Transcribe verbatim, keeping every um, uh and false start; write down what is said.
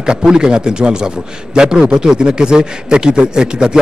Públicas en atención a los afros. Ya el presupuesto se tiene que ser equitativamente.